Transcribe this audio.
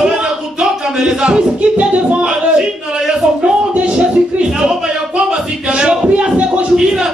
Waweze kutoka mbele zao Puissent quitter devant eux. kwa jina la Yesu Au nom de Jésus-Christ. Ninaomba ya kwamba siku ya leo Je prie à ce qu'aujourd'hui, kila